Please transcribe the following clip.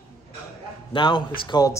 Now it's called